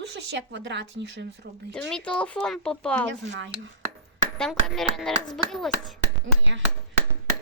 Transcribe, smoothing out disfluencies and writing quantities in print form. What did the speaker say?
Лучше ще квадратнішим зробити. Ти в мій телефон попав. Я знаю. Там камера не розбилась? Ні.